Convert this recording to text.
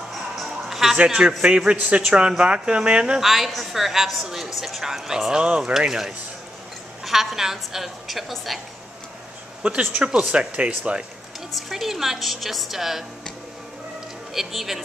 Is that your favorite Citron vodka, Amanda? I prefer Absolut Citron myself. Oh, very nice. A half an ounce of triple sec. What does triple sec taste like? It's pretty much just it evens